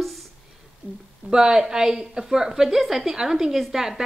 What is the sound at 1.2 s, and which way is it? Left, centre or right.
A woman's voice, centre.